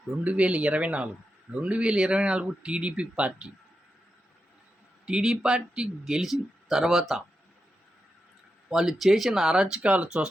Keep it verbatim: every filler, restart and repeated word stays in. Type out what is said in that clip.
రెండు వేల ఇరవై నాలుగు రెండు వేల ఇరవై నాలుగు TDP party TDP party గెలిచిన తర్వాత వాళ్ళు చేసిన అరాచకాలు చూస్తే.